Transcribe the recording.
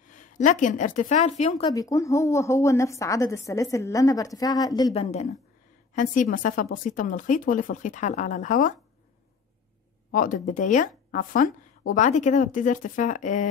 لكن ارتفاع الفيونكة بيكون هو هو نفس عدد السلاسل اللي أنا برتفعها للبندانة. هنسيب مسافة بسيطة من الخيط وألف الخيط حلقة على الهواء، عقدة بداية عفوا، وبعد كده ببتدي ارتفاع.